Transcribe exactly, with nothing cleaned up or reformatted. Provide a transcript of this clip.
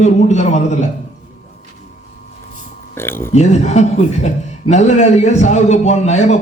ஒரு வீட்டுக்காரன் வர்றதில்ல. எதுனா நல்ல வேலைக்கு சாவுக்கு போன.